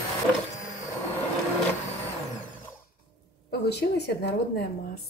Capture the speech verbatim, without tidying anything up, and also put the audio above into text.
Получилась однородная масса.